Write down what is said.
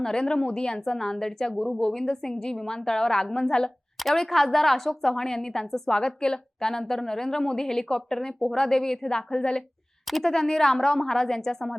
नरेंद्र मोदी यांचं नांदेडच्या गुरु गोविंद सिंगजी विमानतळावर आगमन झालं. यावेळी खासदार अशोक चव्हाण यांनी त्यांचं स्वागत केलं. त्यानंतर नरेंद्र मोदी हेलिकॉप्टरने पोहरादेवी येथे दाखल झाले. इथं त्यांनी रामराव महाराज यांच्या समाधी.